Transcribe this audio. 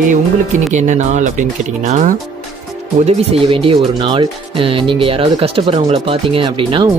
உங்களுக்கு இன்றைக்கி என்ன நாள் அப்படின்னு கேட்டிங்கன்னா, உதவி செய்ய வேண்டிய ஒரு நாள். நீங்கள் யாராவது கஷ்டப்படுறவங்கள பார்த்தீங்க அப்படின்னா.